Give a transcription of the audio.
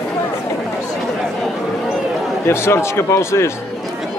Teve sorte de escapar o cesto.